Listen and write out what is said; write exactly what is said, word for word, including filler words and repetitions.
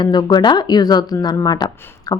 కూడా యూజ్ అవుతుంది అనమాట.